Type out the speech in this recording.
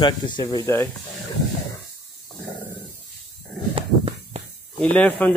Practice every day. You learn from